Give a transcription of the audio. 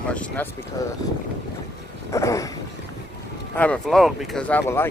Much, and that's because I haven't vlogged because I would like.